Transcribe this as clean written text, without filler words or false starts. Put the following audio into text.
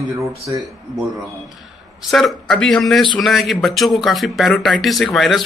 Road से बोल रहा हूँ। सर, अभी हमने सुना है कि बच्चों को काफ़ी पैरोटाइटिस एक वायरस